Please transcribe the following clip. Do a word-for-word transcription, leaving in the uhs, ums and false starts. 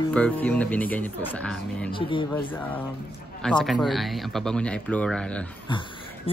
Perfume na binigay niya po sa amin. She gave us um, Ang sa kanya ay, ang pabango niya ay floral.